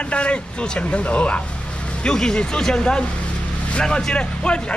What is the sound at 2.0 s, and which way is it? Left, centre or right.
Speech, centre.